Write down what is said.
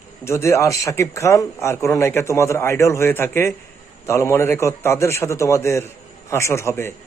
যদি আর শাকিব খান আর কোনো নায়িকা তোমাদের আইডল হয়ে থাকে, তাহলে মনে রেখো তাদের সাথে তোমাদের হাসর হবে।